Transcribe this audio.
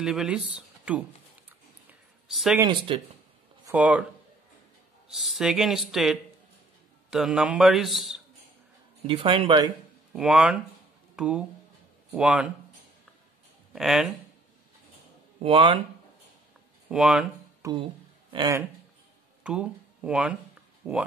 Level is 2. Second state. For second state, the number is defined by 1 2 1 and 1 1 2 and 2 1 1.